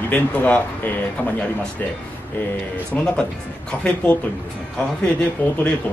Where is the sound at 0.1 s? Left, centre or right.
Left.